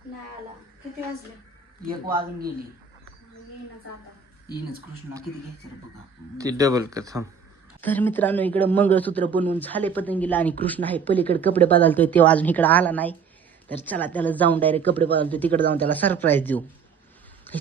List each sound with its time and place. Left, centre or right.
1.8 s speech: right
6.3 s speech: centre
7.8 s a man's voice: centre